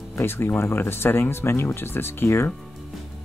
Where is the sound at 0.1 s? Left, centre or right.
Left.